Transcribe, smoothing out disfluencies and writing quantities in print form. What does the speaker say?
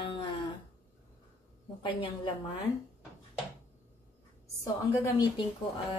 Yung kanyang laman. So, ang gagamitin ko ay